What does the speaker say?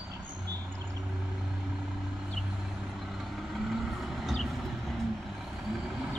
(no speech)